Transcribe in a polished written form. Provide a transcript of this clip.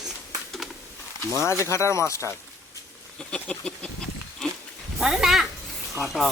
মাছ ঘাটার master. ধরে না। কাটা।